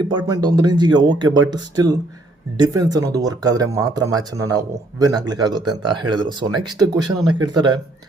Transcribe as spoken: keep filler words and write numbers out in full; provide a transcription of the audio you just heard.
Department ಒಂದು ರೇಂಜಿಗೆ okay, but still defence ಅನ್ನೋದು ವರ್ಕ್ ಆದರೆ ಮಾತ್ರ ಮ್ಯಾಚನ್ನು ನಾವು ವಿನ್ ಆಗ್ಲಿಕ್ಕಾಗುತ್ತೆ ಅಂತ ಹೇಳಿದರು. So next question ಅನ್ನು ಕೇಳ್ತಾರೆ.